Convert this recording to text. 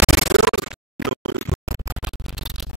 (no speech)